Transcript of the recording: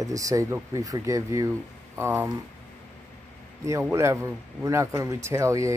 To say, look, we forgive you. You know, whatever. We're not going to retaliate.